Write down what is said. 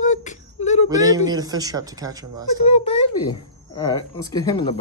Look, little baby. We didn't even need a fish trap to catch him last time. Look, little baby. All right, let's get him in the